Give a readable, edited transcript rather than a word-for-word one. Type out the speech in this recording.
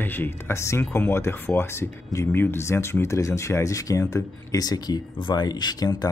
Jeito. Assim como o Waterforce de 1.200, 1.300 reais esquenta, esse aqui vai esquentar.